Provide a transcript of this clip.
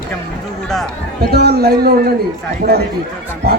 ఇక ముందు కూడా పెద్దవాళ్ళు లైన్లో ఉండండి. అప్పటి వరకు.